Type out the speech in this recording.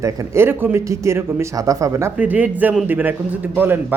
দেখেন এরকমই, ঠিক এরকমই সাদা পাবেন। আপনি রেট যেমন দিবেন, এখন যদি বলেন।